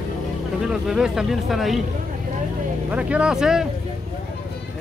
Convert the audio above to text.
También los bebés también están ahí. ¿Para qué hora hace?